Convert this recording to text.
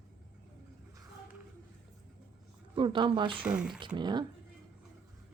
Buradan başlıyorum dikmeye.